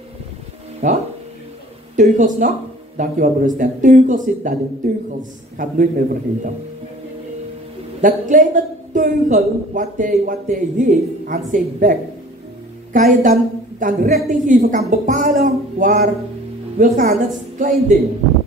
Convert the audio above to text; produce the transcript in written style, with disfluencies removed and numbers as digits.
Ja? Teugels nog? Dankjewel, broeder Stan. Teugels zit dat in, teugels. Ik ga het nooit meer vergeten. Dat kleine teugel wat hij heeft aan zijn bek, kan je dan richting geven, kan bepalen waar we gaan. Dat is een klein ding.